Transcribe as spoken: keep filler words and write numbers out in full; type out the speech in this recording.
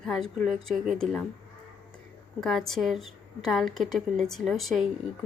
ঘাসগুলো একটু এঁকে দিলাম। গাছের ডাল কেটে ফেলেছিল সেই।